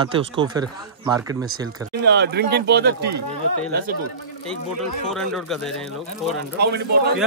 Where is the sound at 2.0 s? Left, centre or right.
Right.